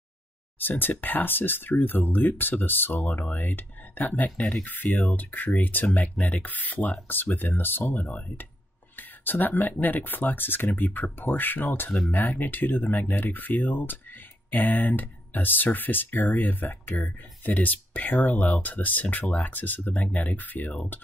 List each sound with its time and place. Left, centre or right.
0.6 s speech: left
4.4 s speech: left
4.6 s speech: left